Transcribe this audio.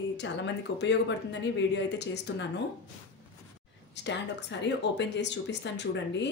చాలామందికి ఉపయోగపడుతుందని వీడియో అయితే చేస్తున్నాను. స్టాండ్ ఒకసారి ఓపెన్ చేసి చూపిస్తాను చూడండి.